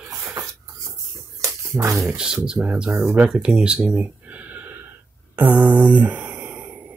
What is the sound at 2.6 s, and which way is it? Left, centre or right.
Speech, centre.